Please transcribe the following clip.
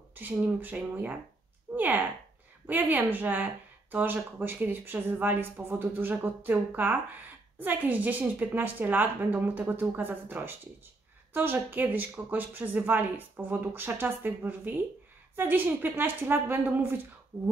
Czy się nimi przejmuję? Nie, bo ja wiem, że to, że kogoś kiedyś przezywali z powodu dużego tyłka, za jakieś 10-15 lat będą mu tego tyłka zazdrościć. To, że kiedyś kogoś przezywali z powodu krzaczastych brwi, za 10-15 lat będą mówić: